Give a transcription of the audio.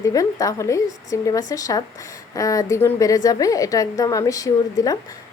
দিবেন, তাহলেই চিংড়ি মাছের স্বাদ দ্বিগুণ বেড়ে যাবে। এটা একদম আমি শিওর দিলাম।